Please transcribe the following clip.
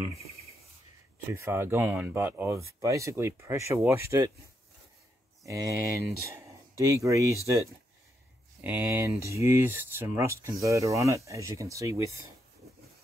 Too far gone, but I've basically pressure washed it and degreased it and used some rust converter on it, as you can see with